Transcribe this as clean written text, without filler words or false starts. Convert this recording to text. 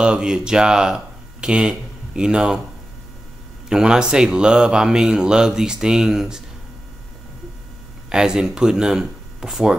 Love your job. Can't, you know. And when I say love, I mean love these things as in putting them before.